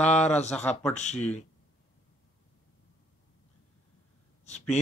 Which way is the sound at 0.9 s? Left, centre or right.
Left.